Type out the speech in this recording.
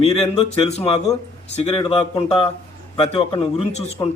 మీరేందో తెలుసు మాకు. సిగరెట్ తాక్కుంటా ప్రతి ఒక్కరిని గురించి చూసుకుంటా.